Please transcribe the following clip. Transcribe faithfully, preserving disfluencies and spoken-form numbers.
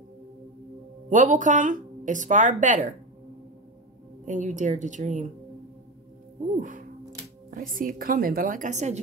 What will come is far better than you dared to dream. Ooh, I see it coming. But like I said, you